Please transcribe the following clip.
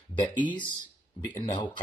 بئيس بأنه.